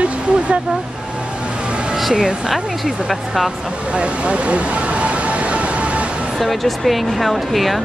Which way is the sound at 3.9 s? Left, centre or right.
Right.